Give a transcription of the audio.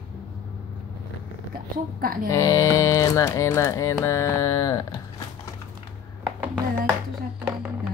Gak suka dia. Enak, enak, enak. Udah lah, itu satu aja.